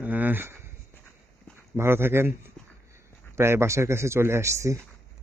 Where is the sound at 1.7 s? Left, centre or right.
Right.